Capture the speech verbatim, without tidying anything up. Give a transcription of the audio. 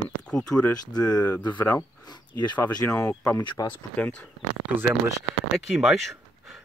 culturas de, de verão e as favas irão ocupar muito espaço, portanto, pusemos-las aqui em baixo.